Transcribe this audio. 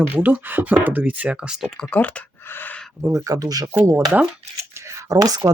Буду. Подивіться, яка стопка карт. Велика дуже колода. Розклад.